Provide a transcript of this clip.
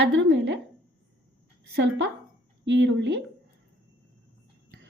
ಅದ್ರ ಮೇಲೆ ಸ್ವಲ್ಪ ಈರುಳ್ಳಿ.